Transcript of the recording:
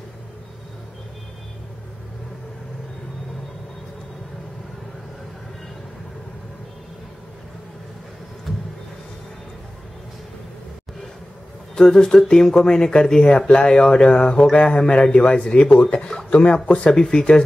तो दोस्तों थीम को मैंने कर दी है अप्लाई और हो गया है मेरा डिवाइस रिबूट। तो मैं आपको सभी फीचर्स।